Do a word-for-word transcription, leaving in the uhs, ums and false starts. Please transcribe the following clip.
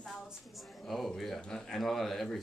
Vowels taste good. Oh yeah, and a lot of everything.